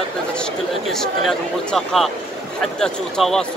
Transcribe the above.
كيشكل هذا الملتقى حد ذاته تواصل.